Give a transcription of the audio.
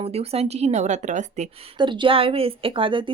दिवसांची ही नवरात्र असते. तर ज्यावेळेस एखादं.